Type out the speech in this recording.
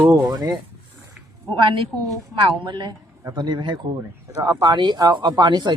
วันนี้ เมื่อวานนี้ครูเหมาหมดเลย แล้วตอนนี้ไปให้ครูนี่ แล้วก็เอาปลานี้ใส่